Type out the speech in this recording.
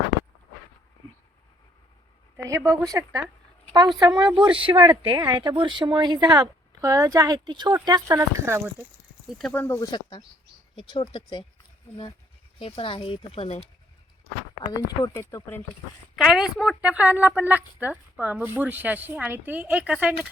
तर हे बघू शकता, पावसामुळे बुरशी वाढते आणि त्या बुरशीमुळे ही फळं जे आहेत ती छोटे असतानाच खराब होते. इथं पण बघू शकता, हे छोटंच आहे पुन्हा, हे पण आहे, इथं पण आहे, अजून छोटे आहेत तोपर्यंत. काही वेळेस मोठ्या फळांना पण लागतं मग बुरशी अशी आणि ती एका साईडने.